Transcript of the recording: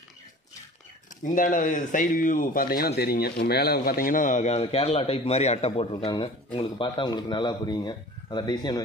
இந்த side view பார்த்தீங்கன்னா தெரியுங்க. மேலே பார்த்தீங்கன்னா கேரளா டைப் மாதிரி அட்டை போட்டிருக்காங்க. உங்களுக்கு பார்த்தா உங்களுக்கு நல்லா புரியுங்க அந்த டிசைன்.